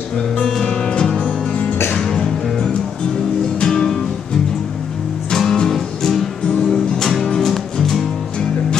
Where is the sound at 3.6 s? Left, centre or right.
Centre.